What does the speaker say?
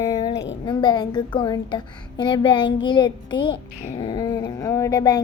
ഞങ്ങൾ ഇന്നും ബാങ്കിൽ പോകട്ടോ. ഇങ്ങനെ ബാങ്കിലെത്തി. ഞങ്ങളുടെ ബാങ്ക്.